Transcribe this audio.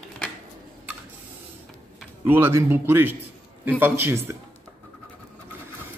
Lui ăla din București. Îi fac cinste.